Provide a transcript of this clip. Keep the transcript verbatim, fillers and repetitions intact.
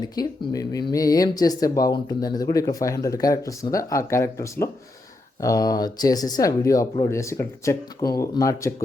మీ మీ ఏం చేస్తే బాగుంటుంది అనేది కూడా ఇక్కడ five hundred characters కదా, ఆ క్యారెక్టర్స్లో చేసేసి ఆ వీడియో అప్లోడ్ చేసి ఇక్కడ check not check.